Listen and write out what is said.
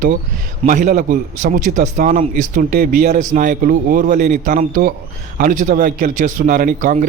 మహిళలకు సముచిత స్థానం ఇస్తుంటే బీఆర్ఎస్ నాయకులు ఓర్వలేని తనంతో అనుచిత వ్యాఖ్యలు చేస్తున్నారని కాంగ్రెస్.